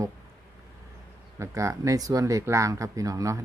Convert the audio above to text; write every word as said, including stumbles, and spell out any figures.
หก แล้วก็ในส่วนเลขล่างครับพี่น้องเนาะ